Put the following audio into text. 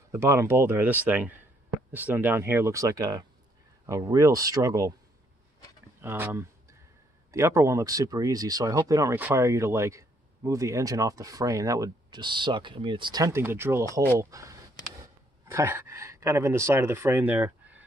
The bottom bolt there, this thing, this one down here looks like a real struggle. The upper one looks super easy, so I hope they don't require you to like move the engine off the frame. That would just suck. I mean, it's tempting to drill a hole kind of in the side of the frame there.